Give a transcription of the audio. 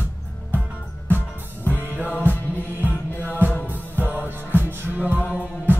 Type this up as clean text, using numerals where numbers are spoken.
We don't need no thought control.